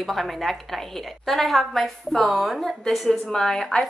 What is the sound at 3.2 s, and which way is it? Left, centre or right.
Speech, centre.